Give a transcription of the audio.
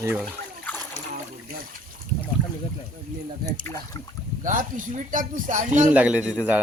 हे बघा. तीन लागले तिथे जाळा.